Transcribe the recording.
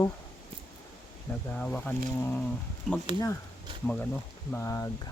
Naghahawakan yung Mag-ina. Mag ano, mag.